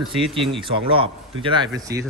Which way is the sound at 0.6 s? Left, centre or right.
Centre.